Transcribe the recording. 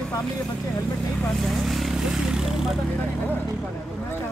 सामने ये बच्चे हेलमेट नहीं पहन रहे हैं, क्योंकि इनके भी माता पिता ने हेलमेट नहीं पहना है। तो मैं।